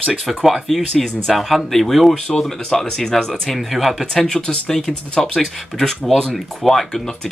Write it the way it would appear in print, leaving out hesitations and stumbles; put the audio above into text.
Six for quite a few seasons now, hadn't they? We always saw them at the start of the season as a team who had potential to sneak into the top six, but just wasn't quite good enough to